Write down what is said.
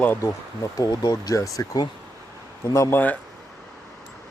Ладу на поводок Джесіку. Вона має.